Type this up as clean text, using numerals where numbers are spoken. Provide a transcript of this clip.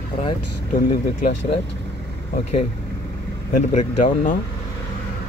Right, don't leave the clutch, right? Okay, handbrake down now.